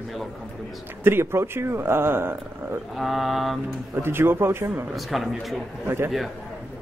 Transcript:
Me a lot of confidence. Did he approach you? Or did you approach him? It was kind of mutual. Okay. Yeah.